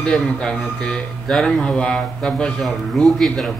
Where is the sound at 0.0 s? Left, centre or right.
Centre.